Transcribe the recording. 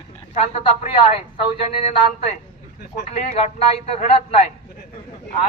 शांतता प्रिय आहे, सौजन्याने नांदतंय, कुठलीही घटना इथं घडत नाही.